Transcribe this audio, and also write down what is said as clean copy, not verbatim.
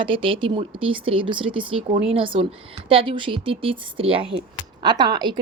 येते ती स्त्री दुसरी तिसरी कोणी नसून त्या दिवशी ती तीच स्त्री आहे. आता इकडे.